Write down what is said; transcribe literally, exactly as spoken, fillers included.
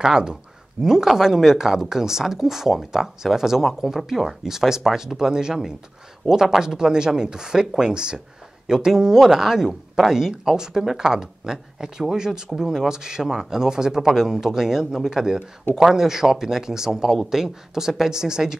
Nunca vai no mercado cansado e com fome, tá? Você vai fazer uma compra pior. Isso faz parte do planejamento. Outra parte do planejamento, frequência. Eu tenho um horário para ir ao supermercado, né? É que hoje eu descobri um negócio que se chama... Eu não vou fazer propaganda, não tô ganhando, não, brincadeira. O Cornershop, né, que em São Paulo tem, então você pede sem sair de